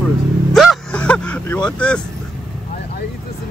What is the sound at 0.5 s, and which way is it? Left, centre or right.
Vehicle, centre.